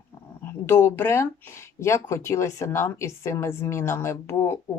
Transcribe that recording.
добре, як хотілося нам із цими змінами, бо у